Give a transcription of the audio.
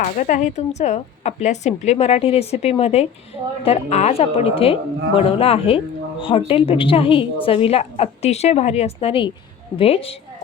स्वागत आहे तुमचं आपल्या सिम्पली मराठी रेसिपीमध्ये. तर आज आपण इथे बनवलं आहे हॉटेलपेक्षाही चवीला अतिशय भारी असणारी व्हेज.